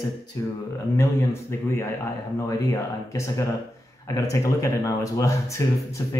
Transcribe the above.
It to a millionth degree. I have no idea. I guess I gotta take a look at it now as well to